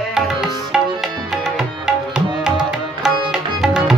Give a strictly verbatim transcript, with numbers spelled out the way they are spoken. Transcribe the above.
हुस्न बेपरवाह तुझे।